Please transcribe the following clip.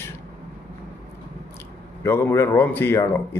ലോകം മുഴുവൻ റോം ചെയ്യുകയാണോ?